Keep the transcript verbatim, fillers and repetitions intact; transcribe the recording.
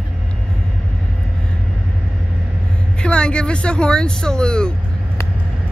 Come on, give us a horn salute.